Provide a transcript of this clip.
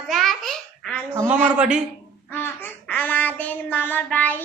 আমি মামার বাড়ি? আমাদের মামার বাড়ি।